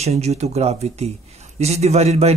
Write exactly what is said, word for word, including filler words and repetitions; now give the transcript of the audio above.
due to gravity. This is divided by